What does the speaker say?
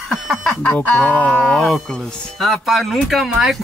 GoPro, óculos. Rapaz, nunca mais.